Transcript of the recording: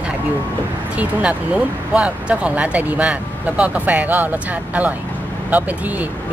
ถ่ายวิวที่ทุ่งนาตรงนู้นว่าเจ้าของร้านใจดีมาก แล้วก็กาแฟก็รสชาติอร่อยแล้วเป็นที่